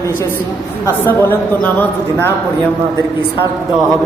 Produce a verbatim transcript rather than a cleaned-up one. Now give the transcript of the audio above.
এসেছি। আচ্ছা বলেন তো, নামাজ যদি না পড়ি আমাদের কি ছাড় দেওয়া হবে?